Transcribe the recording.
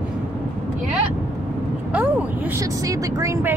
Yeah. Oh, you should see the Green Bay